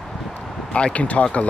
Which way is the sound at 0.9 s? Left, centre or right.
Left.